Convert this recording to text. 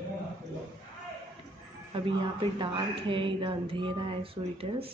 अभी यहाँ पे डार्क है, इधर अंधेरा है, so it is.